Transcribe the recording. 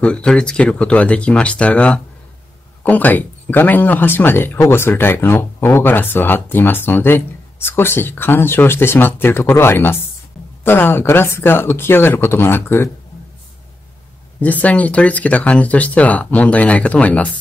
取り付けることはできましたが、今回画面の端まで保護するタイプの保護ガラスを貼っていますので、少し干渉してしまっているところはあります。ただ、ガラスが浮き上がることもなく、実際に取り付けた感じとしては問題ないかと思います。